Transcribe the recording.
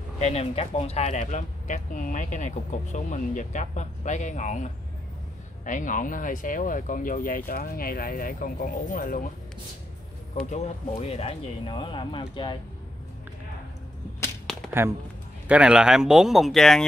Cây này mình cắt bonsai đẹp lắm, cắt mấy cái này cục cục xuống mình giật cấp á, lấy cái ngọn nè, để ngọn nó hơi xéo rồi con vô dây cho nó ngay lại để con uốn lại luôn á. Cô chú hết bụi rồi đã gì nữa là mau chơi. Cái này là 24 bông trang.